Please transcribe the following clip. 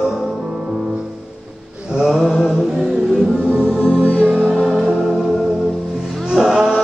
Hallelujah.